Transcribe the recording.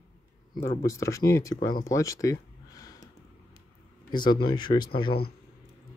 Даже будет страшнее, типа она плачет и заодно еще и с ножом.